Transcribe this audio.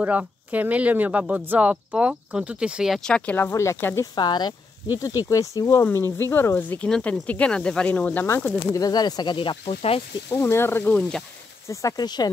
Che è meglio mio babbo zoppo, con tutti i suoi acciacchi e la voglia che ha di fare, di tutti questi uomini vigorosi chi non tenint gana de fare nudda, manco de si ndi pesare sa cadira, poita est un'ergungia. Si sta crescendo.